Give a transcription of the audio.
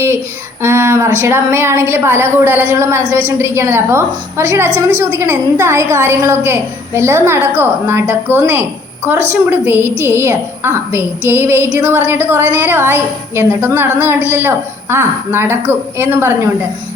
വർഷയുടെ അമ്മയാണെങ്കിൽ പല ഗൂഢാലോചനകളും മനസ്സിൽ വെച്ചുകൊണ്ടിരിക്കുകയാണല്ലോ. അപ്പോൾ വർഷയുടെ അച്ഛൻ വന്ന് ചോദിക്കണം, എന്തായി കാര്യങ്ങളൊക്കെ, വല്ലതും നടക്കോ? നടക്കോന്നേ, കുറച്ചും കൂടി വെയിറ്റ് ചെയ്യ്. ആ വെയിറ്റ് ചെയ്യ് വെയിറ്റ് എന്ന് പറഞ്ഞിട്ട് കുറേ നേരമായി, എന്നിട്ടൊന്നും നടന്നു കണ്ടില്ലല്ലോ. ആ നടക്കും എന്നും പറഞ്ഞുകൊണ്ട്.